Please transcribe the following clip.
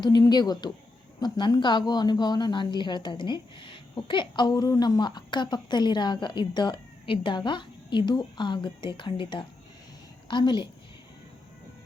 ಅದು ನಿಮಗೆ ಗೊತ್ತು. ಮತ್ತು ನನಗಾಗೋ ಅನುಭವನ ನಾನಿಲ್ಲಿ ಹೇಳ್ತಾ ಇದ್ದೀನಿ. ಓಕೆ, ಅವರು ನಮ್ಮ ಅಕ್ಕಪಕ್ಕದಲ್ಲಿರಾಗ ಇದ್ದಾಗ ಇದು ಆಗುತ್ತೆ ಖಂಡಿತ. ಆಮೇಲೆ.